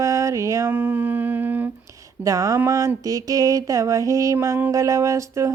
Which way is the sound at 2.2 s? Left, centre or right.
Right.